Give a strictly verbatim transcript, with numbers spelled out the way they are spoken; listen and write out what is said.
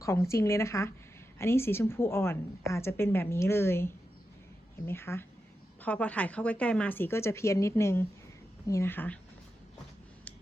ของจริงเลยนะคะ อันนี้สีชมพูอ่อนอาจจะเป็นแบบนี้เลย เห็นไหมคะ พอพอถ่ายเข้าใกล้ๆมาสีก็จะเพี้ยนนิดนึง นี่นะคะ